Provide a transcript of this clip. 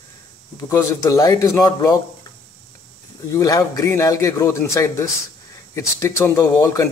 Because if the light is not blocked, you will have green algae growth inside this. It sticks on the wall.